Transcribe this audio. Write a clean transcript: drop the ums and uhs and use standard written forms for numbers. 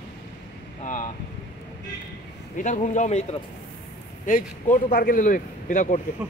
हाँ इधर घूम जाओ मेरी तरफ, एक कोट उतार के ले लो, एक बिना कोट के।